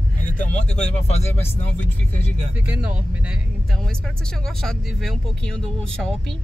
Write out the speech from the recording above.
Ainda tem um monte de coisa pra fazer, mas senão o vídeo fica gigante. Fica enorme, né? Então eu espero que vocês tenham gostado de ver um pouquinho do shopping.